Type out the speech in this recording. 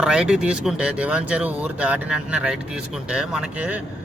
రైట్కి తీసుకుంటే దివాన్ చెరువు ఊరు దాటిన వెంటనే రైట్ తీసుకుంటే మనకి